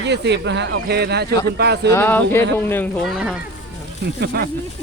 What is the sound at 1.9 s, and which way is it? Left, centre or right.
Speech, centre.